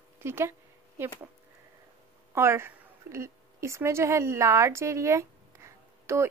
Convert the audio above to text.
ठीक है, ये और इसमें जो है लार्ज एरिया है, तो।